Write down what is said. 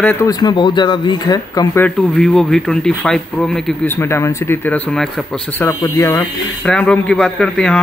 तो इसमें बहुत ज़्यादा वीक है compare to Vivo V25 Pro में, क्योंकि इसमें डायमेंसिटी 1300 मैक्स का प्रोसेसर आपको दिया हुआ है। रैम रोम की बात करें तो यहाँ।